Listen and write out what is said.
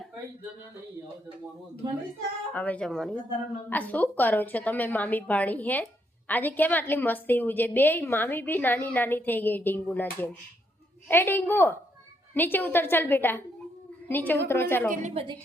હવે જમવાનું. આ શું કરો છો તમે મામી ભાણી? હે, આજે કેમ આટલી મસ્તી ઉજે? બે મામી બી નાની નાની થઈ ગઈ ડીંગુના જેમ. એ ડીંગુ, નીચે ઉતર, ચાલ બેટા, નીચે ઉતરો, ચાલો. કેટલી બધી.